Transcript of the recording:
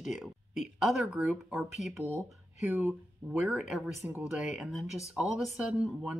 Do. The other group are people who wear it every single day and then just all of a sudden one